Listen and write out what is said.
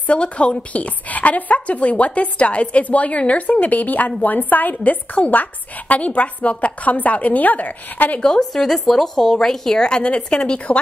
Silicone piece. And effectively what this does is while you're nursing the baby on one side, this collects any breast milk that comes out in the other. And it goes through this little hole right here, and then it's going to be collected.